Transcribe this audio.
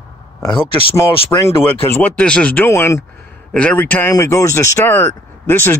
I hooked a small spring to it because what this is doing is every time it goes to start, this is